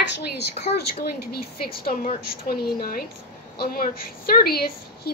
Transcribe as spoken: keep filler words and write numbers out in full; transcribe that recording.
Actually, his car's going to be fixed on March twenty-ninth. On March thirtieth, he